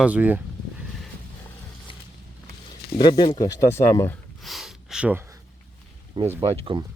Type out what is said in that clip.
Показує. Драбинка ж та сама, що ми з батьком.